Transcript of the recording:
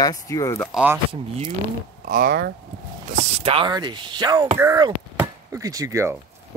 Best. You are the awesome. You are the star of the show, girl. Look at you go.